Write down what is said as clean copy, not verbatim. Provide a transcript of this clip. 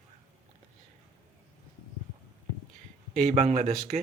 এই বাংলাদেশকে।